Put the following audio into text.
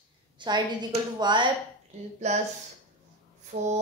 Side is equal to y plus 4.